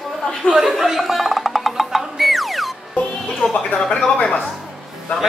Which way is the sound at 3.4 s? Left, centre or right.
Left.